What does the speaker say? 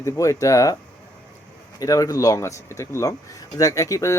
দিব। এটা আবার একটু লং আছে, এটা একটু লং। যাক, একই প্রাইসে।